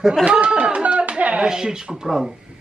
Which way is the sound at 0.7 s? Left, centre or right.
Right.